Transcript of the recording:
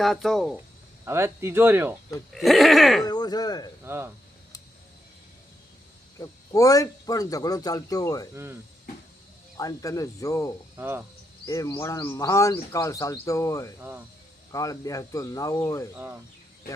સાચો. હવે ત્રીજો રહ્યો. તો ત્રીજો એવો છે કે કોઈ પણ ઝઘડો ચાલતો હોય અને તમે જો એ મોણાનો મહાન કાળ ચાલતો હોય, કાળ બેસતો ના હોય.